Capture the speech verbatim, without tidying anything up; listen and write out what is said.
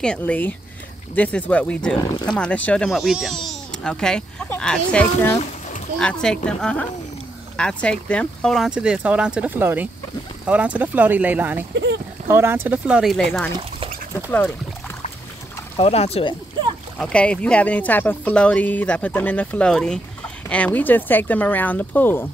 Secondly, this is what we do. Come on, let's show them what we do. Okay? I take them. I take them. Uh-huh. I take them. Hold on to this. Hold on to the floaty. Hold on to the floaty, Leilani. Hold on to the floaty, Leilani. The floaty. Hold on to it. Okay, if you have any type of floaties, I put them in the floaty. And we just take them around the pool.